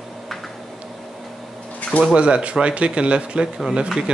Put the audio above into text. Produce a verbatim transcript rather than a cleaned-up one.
So what was that? Right click and left click, or left click?